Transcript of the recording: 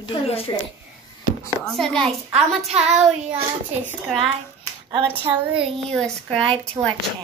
Yesterday. So guys, I'm gonna tell you to subscribe. I'm gonna tell you to subscribe to our channel.